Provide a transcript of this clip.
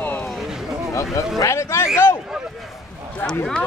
Grab it, grab it, go!